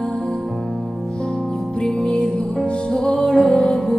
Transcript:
Y oprimido solo.